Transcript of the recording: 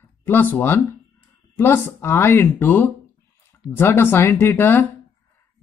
Plus 1 plus I into Z sine theta.